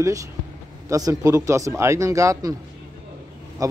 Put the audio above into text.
Das sind Produkte aus dem eigenen Garten.